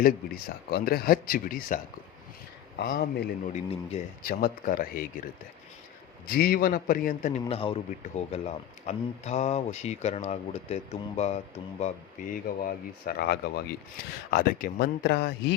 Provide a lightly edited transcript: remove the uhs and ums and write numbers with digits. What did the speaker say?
ಬೆಳಗ್ಬಿಡಿ ಸಾಕು, ಅಂದರೆ ಹಚ್ಚಿಬಿಡಿ ಸಾಕು. ಆಮೇಲೆ ನೋಡಿ ನಿಮಗೆ ಚಮತ್ಕಾರ ಹೇಗಿರುತ್ತೆ. ಜೀವನ ಪರ್ಯಂತ ನಿಮ್ಮನ್ನ ಅವರು ಬಿಟ್ಟು ಹೋಗಲ್ಲ, ಅಂಥ ವಶೀಕರಣ ಆಗ್ಬಿಡುತ್ತೆ ತುಂಬ ತುಂಬ ವೇಗವಾಗಿ, ಸರಾಗವಾಗಿ. ಅದಕ್ಕೆ ಮಂತ್ರ ಹೀಗೆ.